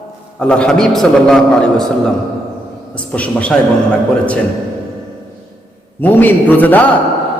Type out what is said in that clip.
আল্লাহর হাবিব সাল্লাল্লাহু আলাইহি ওয়াসাল্লাম স্পষ্ট ভাষায় বর্ণনা করেছেন, মুমিন রোজাদার।